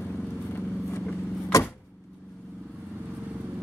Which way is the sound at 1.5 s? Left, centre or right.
Left.